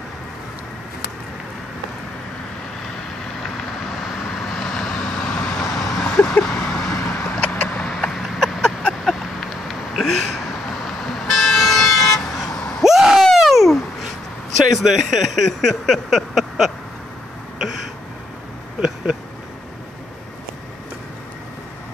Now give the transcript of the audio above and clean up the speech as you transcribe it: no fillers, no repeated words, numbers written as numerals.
Woo! Chase that.